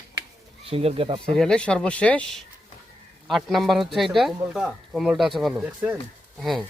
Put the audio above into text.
Single gate. সিরিয়ালের সর্বশেষ 8 number হচ্ছে এটা। কম্বলটা। কম্বলটা আছে ভালো। দেখছেন? হ্যাঁ।